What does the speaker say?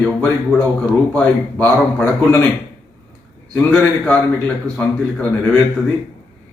ఎవ్వరికి కూడా ఒక రూపాయి భారం పడకుండానే సింగరేణి కార్మికులకు సొంతిల్లు కల నెరవేరుతుంది.